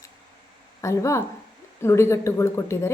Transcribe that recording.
ಅಲ್ವಾ? ನುಡಿಗಟ್ಟುಗಳು ಕೊಟ್ಟಿದ್ದಾರೆ.